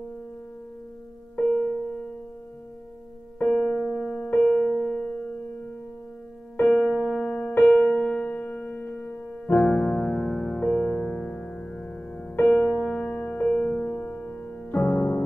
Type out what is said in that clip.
(no speech)